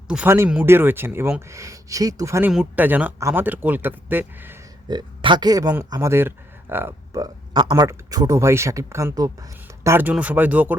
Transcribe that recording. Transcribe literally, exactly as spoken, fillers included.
তুফানি মুডে রয়েছেন এবং সেই তুফানি মুডটা যেন আমাদের কলকাতাতে থাকে এবং আমাদের আমার ছোটো ভাই শাকিব খান, তো তার জন্য সবাই দোয়া করবে।